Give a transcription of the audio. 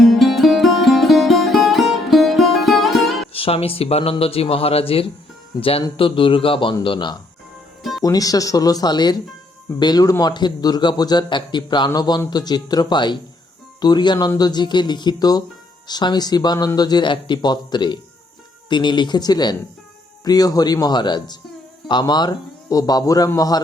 স্বামী শিবানন্দজি মহারাজের জ্যান্ত দুর্গা বন্দনা। 1916 সালের বেলুড় মঠের দুর্গাপূজার একটি প্রাণবন্ত চিত্র পাই তুরীয়ানন্দজিকে লিখিত স্বামী শিবানন্দজির একটি পত্রে। তিনি লিখেছিলেন, প্রিয় হরি মহারাজ, আমার ও বাবুরাম মহারাজ।